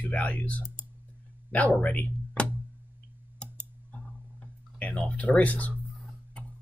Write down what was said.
Two values. Now we're ready. And off to the races.